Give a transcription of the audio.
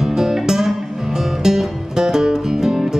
(no speech)